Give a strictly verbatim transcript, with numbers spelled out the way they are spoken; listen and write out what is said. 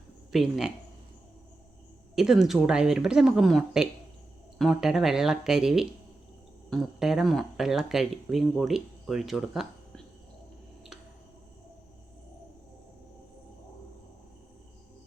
പിന്നെ ഇതൊന്ന് ചൂടായി വരുമ്പോഴേ നമുക്ക് മുട്ട മുട്ടയുടെ വെള്ളക്കരുവി മുട്ടയുടെ വെള്ളക്കരുവിയും കൂടി ഒഴിച്ചു കൊടുക്കാം.